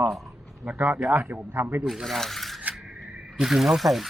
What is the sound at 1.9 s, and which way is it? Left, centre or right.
Speech, centre.